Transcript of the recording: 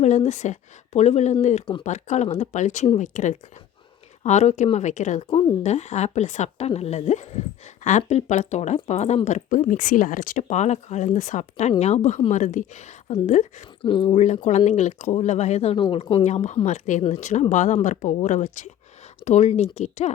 பொலிவிழந்து இருக்கும் பற்களை வந்து பளிச்சுன்னு வைக்கிறதுக்கு, ஆரோக்கியமாக வைக்கிறதுக்கும் இந்த ஆப்பிளை சாப்பிட்டா நல்லது. ஆப்பிள் பழத்தோட பாதாம் பருப்பு மிக்சியில் அரைச்சிட்டு பாலை கலந்து சாப்பிட்டா ஞாபக மறதி வந்து உள்ள குழந்தைங்களுக்கோ இல்லை வயதானவங்களுக்கோ ஞாபக மறதி இருந்துச்சுன்னா பாதாம் பருப்பை ஊற வச்சு தோல் நீக்கிட்டு.